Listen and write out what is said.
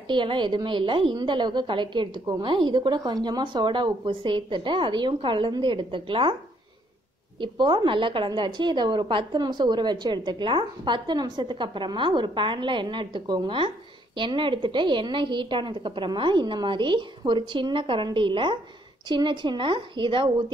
கட்டியெல்லாம் எதுவுமே இல்லை. இந்த அளவுக்கு கலக்கி எடுத்துக்கோங்க. இது கூட கொஞ்சமாக சோடா உப்பு சேர்த்துட்டு அதையும் கலந்து எடுத்துக்கலாம். இப்போது நல்லா கலந்தாச்சு. இதை ஒரு 10 நிமிஷம் ஊற வச்சு எடுத்துக்கலாம். 10 நிமிஷத்துக்கு அப்புறமா ஒரு பேனில் எண்ணெய் எடுத்துக்கோங்க. எண்ணெய் எடுத்துகிட்டு எண்ணெய் ஹீட் ஆனதுக்கப்புறமா இந்த மாதிரி ஒரு சின்ன கரண்டியில் சின்ன சின்ன இதாக ஊற்றி.